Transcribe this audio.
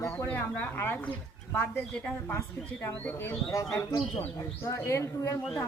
করে আমরা 2.5 ফিট বাদ দিয়ে যেটা হয় 5 ফিট, সেটা আমাদের L2 zone. তো L2 এর মধ্যে।